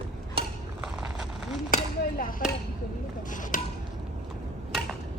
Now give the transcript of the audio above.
ভুল করলো, এই লাফালাফি করলো তখন।